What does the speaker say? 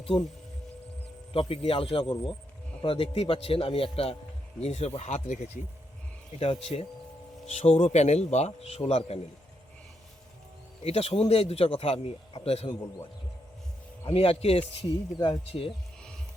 নতুন টপিক নিয়ে আলোচনা করব। আপনারা দেখতেই পাচ্ছেন আমি একটা জিনিসের উপর হাত রেখেছি, এটা হচ্ছে সৌর প্যানেল বা সোলার প্যানেল। এটা সম্বন্ধে দু চার কথা আমি আপনাদের সামনে বলবো আজকে। আমি আজকে এসেছি যেটা হচ্ছে